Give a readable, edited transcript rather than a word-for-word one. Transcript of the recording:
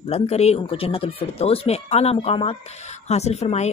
बुलंद करे, उनको जन्नतुल फिरदौस में आला मुकामात हासिल फरमाए।